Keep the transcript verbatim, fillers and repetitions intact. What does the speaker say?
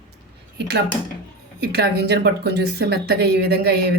ఇట్లా ఇట్లా గింజను పట్టుకొని చూస్తే మెత్తగా ఈ విధంగా ఏ.